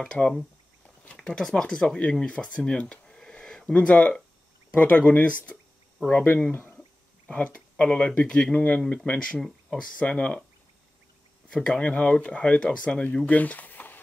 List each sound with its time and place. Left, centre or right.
0.0 s speech: centre
3.8 s speech: left
7.2 s speech: left
9.3 s speech: centre
9.9 s speech: centre
11.4 s speech: centre; by 13.9 s left